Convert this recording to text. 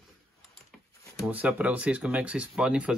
Vou mostrar para vocês como é que vocês podem fazer.